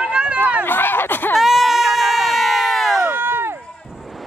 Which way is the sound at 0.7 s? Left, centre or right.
Left.